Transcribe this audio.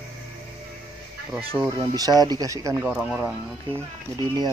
Brosur yang bisa dikasihkan ke orang-orang. Oke, jadi ini.